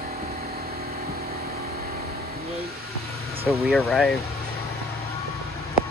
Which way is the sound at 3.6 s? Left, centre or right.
Centre.